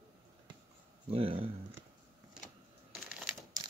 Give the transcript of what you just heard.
Look at that.